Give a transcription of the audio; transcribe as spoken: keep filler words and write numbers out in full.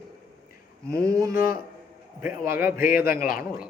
മൂന്ന് വകഭേദങ്ങളാണുള്ളത്.